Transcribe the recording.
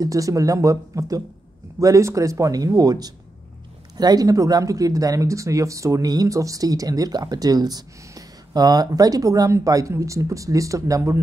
Decimal number of the values corresponding in words. Write in a program to create the dynamic dictionary of store names of state and their capitals. Write a program in Python which inputs list of number.